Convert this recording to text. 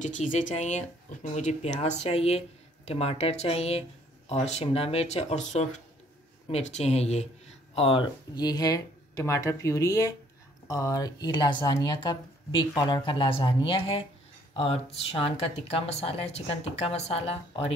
जो चीज़ें चाहिए उसमें मुझे प्याज चाहिए, टमाटर चाहिए और शिमला मिर्च और सुर्ख मिर्चें हैं ये, और ये है टमाटर प्यूरी है, और ये लाजानिया का बेक पाउडर का लाजानिया है, और शान का टिक्का मसाला है, चिकन टिक्का मसाला, और।